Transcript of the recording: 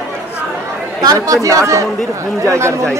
এটা হচ্ছে নাট মন্দির হোম জায়গার জায়গা।